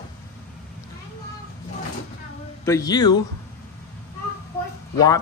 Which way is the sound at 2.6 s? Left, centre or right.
Centre.